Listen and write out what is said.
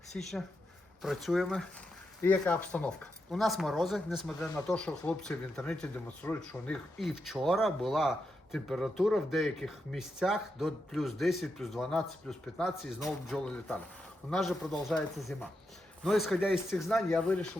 Січня, працюємо. І яка обстановка? У нас морози, несмотря на те, що хлопці в інтернеті демонструють, що у них і вчора була температура в деяких місцях до плюс 10, плюс 12, плюс 15, і знову бджоли літали. У нас же продовжується зима. Ну, исходя із цих знань, я вирішив.